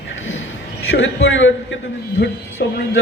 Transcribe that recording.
শহীদ পরিবারকে তুমি সবর।